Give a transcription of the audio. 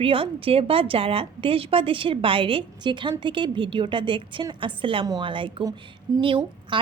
প্রিয়ন যে বা যারা দেশ বা দেশের বাইরে যেখান থেকে ভিডিওটা দেখছেন, আসসালামু আলাইকুম। নিউ।